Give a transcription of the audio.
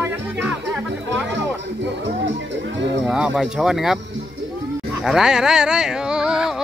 เอาไปชนครับ อะไรอะไรอะไรโอ้